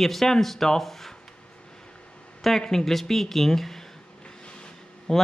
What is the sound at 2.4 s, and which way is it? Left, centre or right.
Speech, centre.